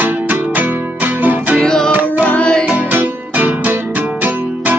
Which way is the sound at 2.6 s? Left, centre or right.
Right.